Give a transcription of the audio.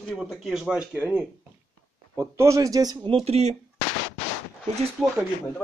Вот такие жвачки, они вот тоже здесь внутри. Ну, здесь плохо видно.